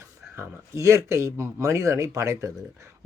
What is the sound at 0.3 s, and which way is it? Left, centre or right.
Speech, right.